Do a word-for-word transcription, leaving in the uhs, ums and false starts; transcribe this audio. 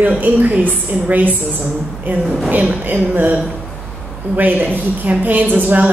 Real increase in racism in, in, in the way that he campaigns as well.